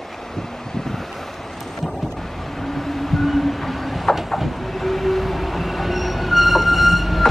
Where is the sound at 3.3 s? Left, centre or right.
Centre.